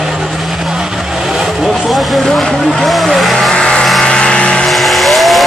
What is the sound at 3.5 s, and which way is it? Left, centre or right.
Vehicle, centre.